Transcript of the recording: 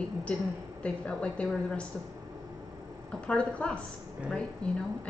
They felt like they were the rest of a part of the class, right? You know?